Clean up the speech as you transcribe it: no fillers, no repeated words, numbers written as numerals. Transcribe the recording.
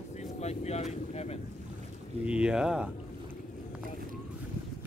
Seems like we are in heaven. Yeah.